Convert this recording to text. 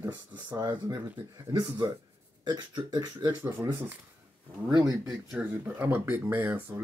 That's the size and everything. And this is a extra, extra, extra. So this is really big jersey, but I'm a big man, so.